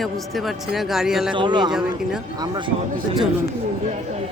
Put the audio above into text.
বুঝতে পারছি না গাড়িওয়ালা এখন নিয়ে যাবে কিনা। আমরা সবাই চলুন।